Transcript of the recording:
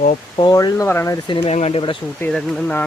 ഓപ്പോൾ എന്ന് പറയുന്ന ഒരു സിനിമ കണ്ട് ഇവിടെ ഷൂട്ട് ചെയ്തിട്ടുണ്ടെന്നാണ്.